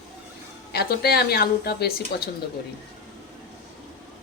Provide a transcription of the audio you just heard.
এতটাই আমি আলুটা বেশি পছন্দ করি।